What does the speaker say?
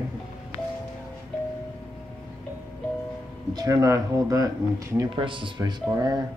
Can I hold that and can you press the space bar?